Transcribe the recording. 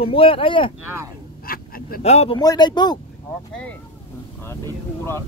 6អត់អីទេអឺ6ដេកពូក OK ដេកពូក។